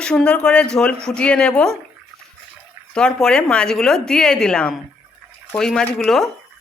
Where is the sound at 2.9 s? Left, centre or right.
Centre.